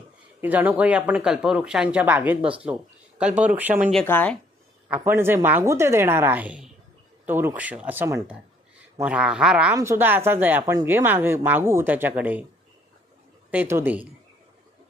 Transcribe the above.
की जणू काही आपण कल्पवृक्षांच्या बागेत बसलो. कल्पवृक्ष म्हणजे काय? आपण जे मागू ते देणार आहे तो वृक्ष असं म्हणतात. मग हा रामसुद्धा असाच आहे, आपण जे मागू त्याच्याकडे ते तो देईल.